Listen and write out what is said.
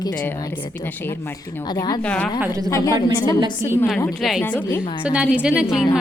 ರೆಸಿಪಿನ ಶೇರ್ ಮಾಡ್ತೀನಿ. ಅದಾದ್ಮೇಲೆ ಅದ್ರದ್ದು ಕಂಪಾರ್ಟ್ಮೆಂಟ್ಸ್ ಎಲ್ಲ ಕ್ಲೀನ್ ಮಾಡಿಬಿಟ್ರೆ ಆಯಿತು. ಸೊ ನಾನು ಇದನ್ನು ಕ್ಲೀನ್.